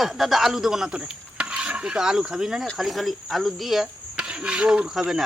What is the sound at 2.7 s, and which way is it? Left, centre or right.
Speech, centre.